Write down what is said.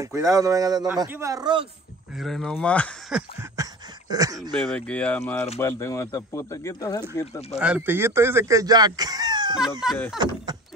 Cuidado, no vengan nomás. Aquí va Rox. Miren nomás. En vez de que ya me dar vuelta con esta puta, aquí está cerquita. Para El pillito dice que es Jack. Lo que.